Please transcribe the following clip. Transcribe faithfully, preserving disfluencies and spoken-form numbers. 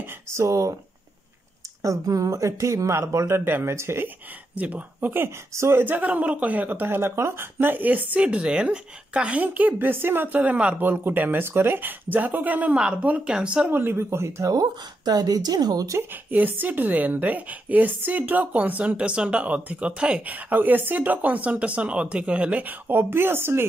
Show ଏଠି ମାର୍ବଲଟା damage ହେଇଯିବ। Okay, show ଏ ଜାଗାରେ ମୋର କହିବା କଥା ହେଲା କ'ଣ ନା ଏସିଡ୍ ରେନ୍ କାହିଁକି ବେଶୀ ମାତ୍ରାରେ ମାର୍ବଲକୁ ଡ୍ୟାମେଜ କରେ, ଯାହାକୁ କି ଆମେ ମାର୍ବଲ କ୍ୟାନ୍ସର ବୋଲି ବି କହିଥାଉ। ତା ରିଜିନ୍ ହେଉଛି ଏସିଡ୍ ରେନ୍ରେ ଏସିଡ୍ର କନସେନ୍ଟ୍ରେସନଟା ଅଧିକ ଥାଏ, ଆଉ ଏସିଡ୍ର କନସେନ୍ଟ୍ରେସନ ଅଧିକ ହେଲେ ଅବଭିୟସଲି।